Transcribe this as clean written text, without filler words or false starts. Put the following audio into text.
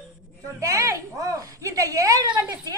டேய், இந்த 7 வண்டி.